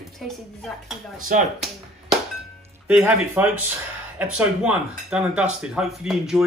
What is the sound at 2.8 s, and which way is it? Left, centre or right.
Speech, centre.